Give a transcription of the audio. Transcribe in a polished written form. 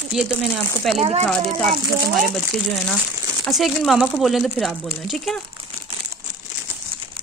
ये तो मैंने आपको पहले दिखा दिया था। आपके साथ हमारे बच्चे जो है ना, अच्छा एक दिन मामा को बोलने तो फिर आप बोलना, ठीक है ना।